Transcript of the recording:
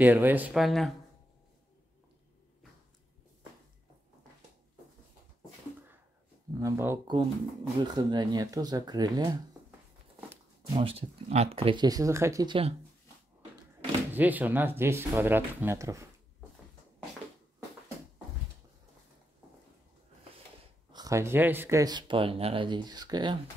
Первая спальня. На балкон выхода нету, закрыли. Можете открыть, если захотите. Здесь у нас 10 квадратных метров. Хозяйская спальня, родительская.